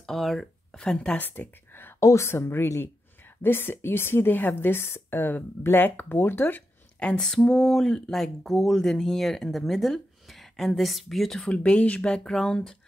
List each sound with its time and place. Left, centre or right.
0.0 s speech: centre
0.7 s speech: centre
1.1 s speech: left
2.0 s speech: left
7.0 s speech: centre